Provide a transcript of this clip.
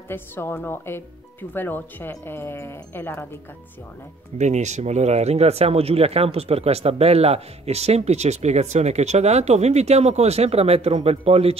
Sono e più veloce è la radicazione. Benissimo, allora ringraziamo Giulia Campus per questa bella e semplice spiegazione che ci ha dato. Vi invitiamo come sempre a mettere un bel pollice.